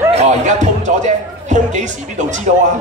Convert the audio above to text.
哦，而家通咗啫，通幾時邊度知道啊？